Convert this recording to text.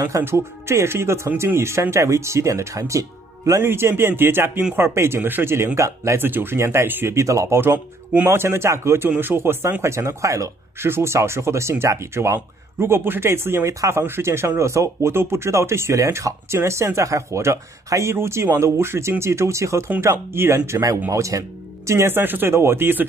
难看出，这也是一个曾经以山寨为起点的产品。蓝绿渐变叠加冰块背景的设计灵感，来自90年代雪碧的老包装，5毛钱的价格就能收获3块钱的快乐，实属小时候的性价比之王。如果不是这次因为塌房事件上热搜，我都不知道这雪莲厂竟然现在还活着，还一如既往的无视经济周期和通胀，依然只卖5毛钱。今年30岁的我第一次。